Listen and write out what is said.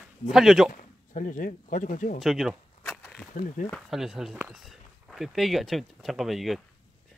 살려줘. 살려줘요? 가져가죠. 저기로. 살려줘요? 살려, 살려. 빼기가, 잠깐만, 이거.